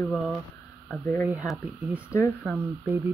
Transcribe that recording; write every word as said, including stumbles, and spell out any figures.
You all a very happy Easter from Baby.